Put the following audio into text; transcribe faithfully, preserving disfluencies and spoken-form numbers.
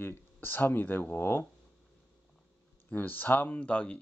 삼이 되고 삼 더하기.